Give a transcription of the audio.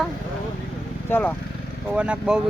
ચલો, પવન બહુ.